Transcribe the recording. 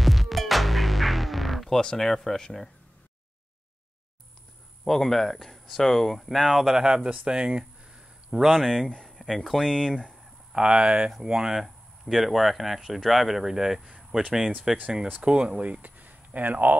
Plus an air freshener. Welcome back. So now that I have this thing running and clean, I want to get it where I can actually drive it every day, which means fixing this coolant leak. And all